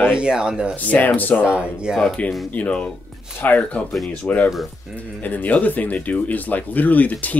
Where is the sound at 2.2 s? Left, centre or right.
Left.